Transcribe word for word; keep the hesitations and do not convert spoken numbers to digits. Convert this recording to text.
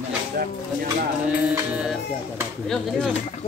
Ayo, sini.